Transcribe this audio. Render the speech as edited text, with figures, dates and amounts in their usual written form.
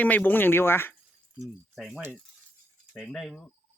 ไม้บงอย่างเดียวอะ แป๋งไว้ แป๋งได้